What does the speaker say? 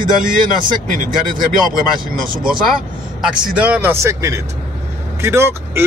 Aksidan li ye nan 5 minit. Gade trè byen, w ap wè machin nan sou bò sa. Aksidan nan 5 minit. Kidonk.